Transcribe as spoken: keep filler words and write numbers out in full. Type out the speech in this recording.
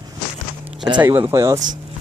That's how you win the playoffs.